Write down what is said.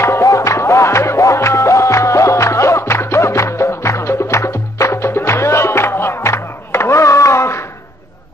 وأخ.